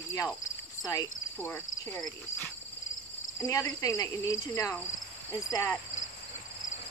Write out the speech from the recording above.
Yelp site for charities. And the other thing that you need to know is that